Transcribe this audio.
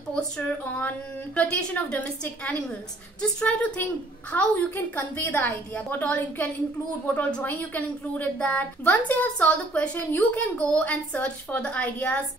Poster on exploitation of domestic animals. Just try to think how you can convey the idea, what all you can include, what all drawing you can include in that. Once you have solved the question, you can go and search for the ideas.